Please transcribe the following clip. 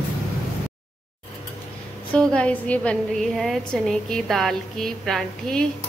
So guys, ये बन रही है चने की दाल की परांठी।